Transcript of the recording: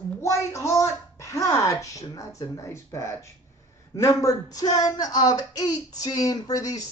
White Hot patch, and that's a nice patch. Number 10 of 18 for the